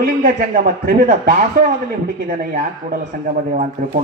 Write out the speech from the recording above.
ಲಿಂಗ ಜಂಗಮ ತ್ರಿವಿಧ ದಾಸೋಹದಲ್ಲಿ ಹುಡುಕಿದನಯ್ಯ ಕೂಡಲ ಸಂಗಮ ದೇವ ಅಂತ ತಿಳ್ಕೊಂಡು.